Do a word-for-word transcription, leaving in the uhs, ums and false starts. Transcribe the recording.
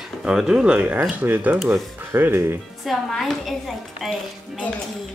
Oh, it do look, actually, it does look pretty. So mine is like a minty.